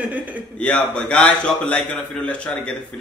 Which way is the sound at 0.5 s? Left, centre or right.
Centre.